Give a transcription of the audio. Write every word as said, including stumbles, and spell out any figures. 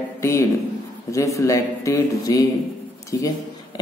Reflected ray, ठीक है।